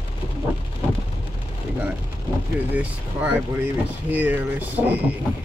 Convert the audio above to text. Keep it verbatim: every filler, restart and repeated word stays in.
We're gonna do this car, I believe is here. Let's see.